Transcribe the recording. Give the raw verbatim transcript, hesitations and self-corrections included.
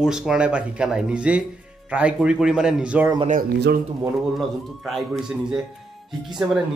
Course কৰা নাই বা শিকা নাই, নিজে ট্ৰাই কৰি কৰি মানে নিজৰ মানে নিজৰ যোনটো মনোবল ন, যোনটো ট্ৰাই কৰিছে, নিজে শিকিছে মানে।